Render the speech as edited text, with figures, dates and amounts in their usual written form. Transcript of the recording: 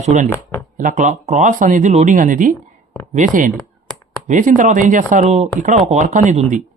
చూడండి, ఇలా క్రాస్ అనేది లోడింగ్ అనేది వేసేయండి. వేసిన తర్వాత ఏం చేస్తారు, ఇక్కడ ఒక వర్క్ అనేది ఉంది.